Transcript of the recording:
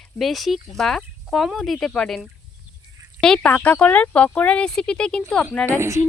বেশি বা কমও দিতে পারেন। এই পাকা কলার পকোড়া রেসিপিতে কিন্তু আপনারা চিনি।